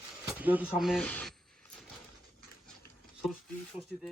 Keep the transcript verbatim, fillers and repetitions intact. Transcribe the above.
যেহেতু সামনে ষষ্ঠী, ষষ্ঠীতে।